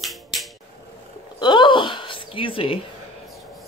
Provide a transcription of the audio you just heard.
Oh, excuse me.